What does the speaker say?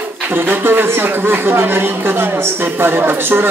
Приготовиться к выходу на ринг 11-й паре боксера.